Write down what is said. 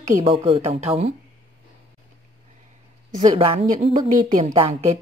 Kỳ bầu cử tổng thống. Dự đoán những bước đi tiềm tàng kế.